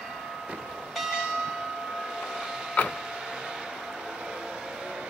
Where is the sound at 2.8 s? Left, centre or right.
Left.